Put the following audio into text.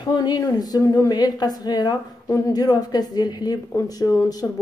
مطحونين ونهزو منهم معلقه صغيرة ونديروها في كاس ديال الحليب ونشربوا.